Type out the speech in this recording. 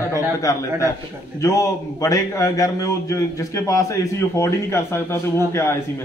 Adopt कर लेता है। जो बड़े घर में वो जिसके पास एसी अफोर्ड ही नहीं कर सकता, तो वो क्या एसी में।